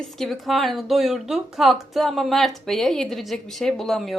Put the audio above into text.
Mis gibi karnını doyurdu, kalktı ama Mert Bey'e yedirecek bir şey bulamıyor.